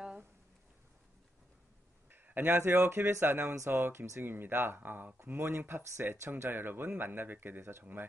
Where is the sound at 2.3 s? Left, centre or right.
Right.